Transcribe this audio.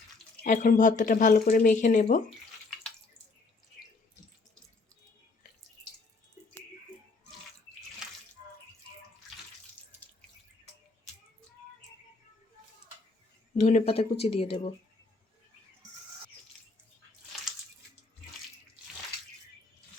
এখন ভর্তাটা ভালো করে মেখে নেব। ধনে পাতা কুচি দিয়ে দেব।